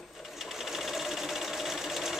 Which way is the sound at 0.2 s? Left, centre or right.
Centre.